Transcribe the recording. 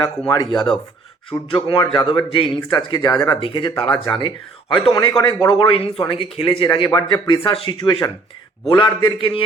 কুমার যাদব, সূর্যকুমার যাদবের যে ইনিংসটা আজকে যারা যারা দেখেছে তারা জানে, হয়তো অনেক অনেক বড় বড় ইনিংস অনেকে খেলেছে এর আগে, বাট যে প্রেসার সিচুয়েশান বোলারদেরকে নিয়ে।